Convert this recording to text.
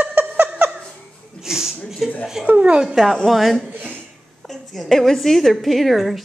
Who wrote that one? It was either Peter or